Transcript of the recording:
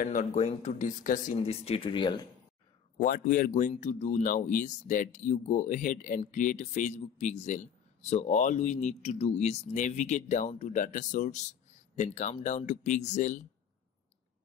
Are not going to discuss in this tutorial. What we are going to do now is that you go ahead and create a Facebook pixel. So all we need to do is navigate down to data source, then come down to pixel.